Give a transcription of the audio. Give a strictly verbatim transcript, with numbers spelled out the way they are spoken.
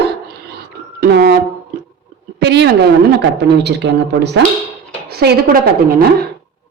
நான் பெரிய வெங்காயம் வந்து நான் கட் பண்ணி வச்சுருக்கேங்க பொடுசாக. ஸோ இது கூட பார்த்தீங்கன்னா.